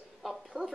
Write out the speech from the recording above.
A perfect.